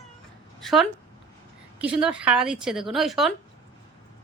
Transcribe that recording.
শোন, কি সুন্দর সাড়া দিচ্ছে দেখুন। ওই শোন।